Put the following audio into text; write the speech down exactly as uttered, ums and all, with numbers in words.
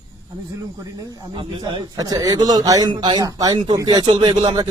আমি জুলুম করি নাই, আমি বিচার করছি। আচ্ছা, এগুলো আইন আইন আইন প্রক্রিয়ায় চলবে, এগুলো আমরা।